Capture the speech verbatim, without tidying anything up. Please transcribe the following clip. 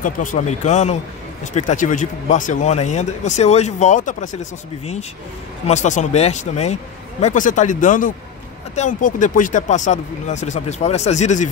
Campeão sul-americano, expectativa de ir para o Barcelona ainda. E você hoje volta para a seleção sub vinte, uma situação no Bert também. Como é que você está lidando, até um pouco depois de ter passado na seleção principal, essas idas e